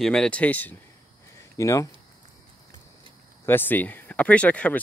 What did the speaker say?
Your meditation, you know? Let's see. I'm pretty sure that covers